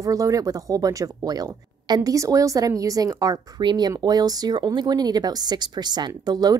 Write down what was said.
Overload it with a whole bunch of oil. And these oils that I'm using are premium oils, so you're only going to need about 6%. The low